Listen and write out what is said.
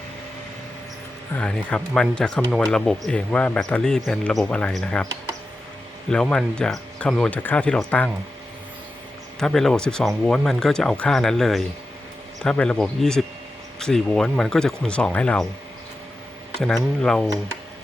นี่ครับ มันจะคำนวณระบบเองว่าแบตเตอรี่เป็นระบบอะไรนะครับ แล้วมันจะคำนวณจากค่าที่เราตั้ง ถ้าเป็นระบบ 12 โวลต์มันก็จะเอาค่านั้นเลย ถ้าเป็นระบบ 24 โวลต์มันก็จะคูณ 2 ให้เรา ฉะนั้นเรา